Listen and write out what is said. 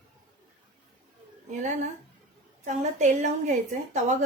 याला ना चांगलं तेल लावून घ्यायचं आहे. तवा.